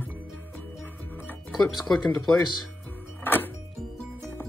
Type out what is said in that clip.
Clips click into place.